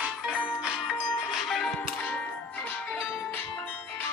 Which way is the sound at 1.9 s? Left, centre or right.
Centre.